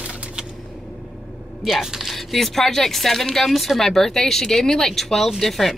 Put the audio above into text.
Yeah, these Project 7 gums for my birthday. She gave me like 12 different